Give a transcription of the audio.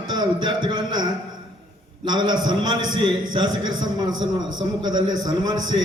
ವಿದ್ಯಾರ್ಥಿಗಳನ್ನ ನಾವೆಲ್ಲ ಸನ್ಮಾನಿಸಿ, ಶಾಸಕರ ಸಮ್ಮುಖದಲ್ಲಿ ಸನ್ಮಾನಿಸಿ.